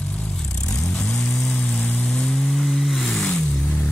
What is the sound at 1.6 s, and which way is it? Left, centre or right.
Vehicle, centre.